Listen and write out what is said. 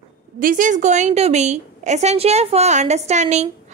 This is going to be essential for understanding